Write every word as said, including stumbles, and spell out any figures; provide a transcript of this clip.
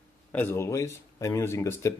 As always, I'm using a step.